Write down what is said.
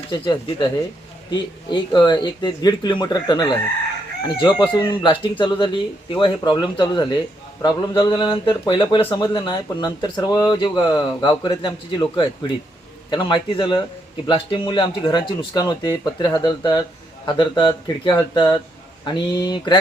च्या हद्दीत आहे. ती 1 ते 1.5 किलोमीटर टनल आहे आणि जेव्हापासून ब्लास्टिंग चालू झाली तेव्हा हे प्रॉब्लेम चालू झाले. प्रॉब्लेम चालू झाल्यानंतर पहिलं पहिलं समजलं नाही, पण नंतर सर्व जे गावकऱ्यातले आमचे जे लोक आहेत पीडित, त्यांना माहिती झालं की ब्लास्टिंगमुळे आमची घरांची नुकसान होते, पत्रे हादरतात, खिडक्या हलतात आणि क्रॅक.